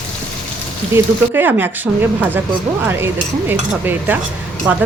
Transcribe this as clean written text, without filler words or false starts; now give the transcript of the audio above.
দিয়ে দুটোকেই আমি একসঙ্গে ভাজা করব। আর এই দেখুন, এইভাবে এটা বাদামি।